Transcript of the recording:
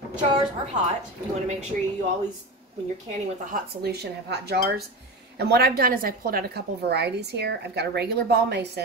Jars are hot. You want to make sure you always, when you're canning with a hot solution, have hot jars. And what I've done is I've pulled out a couple varieties here. I've got a regular Ball Mason.